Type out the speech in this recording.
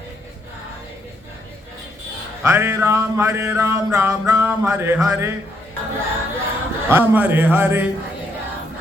Hare Ram Hare Ram Ram Ram Hare Hare, Ram Hare Hare.